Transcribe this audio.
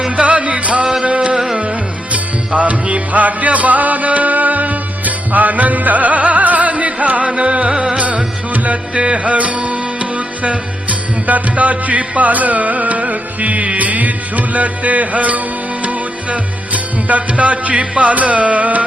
निधान, आम्ही भाग्यवान, आनंद निधान. झुलते हळूच दत्ताची पालखी, झुलते हळूच दत्ताची पालखी.